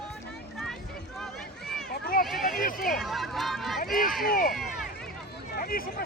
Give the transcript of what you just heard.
Бобровский на Мишу! На Мишу! На Мишу.